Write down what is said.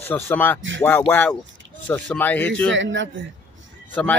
So somebody, why? So somebody hit you? Said nothing. Somebody.